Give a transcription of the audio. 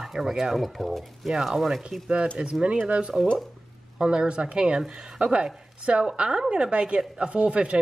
Here we go. Full of pearl. Yeah, I want to keep that as many of those on there as I can. Okay, so I'm going to bake it a full 15